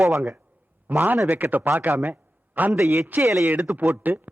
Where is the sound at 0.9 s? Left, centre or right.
Right.